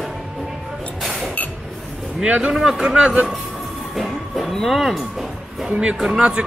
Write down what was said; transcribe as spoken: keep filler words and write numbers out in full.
Mi-aduc numai cârnați de... Mamă! Cum e cârnață.